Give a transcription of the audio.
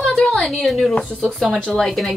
Mozzarella and Nita noodles just look so much alike, and I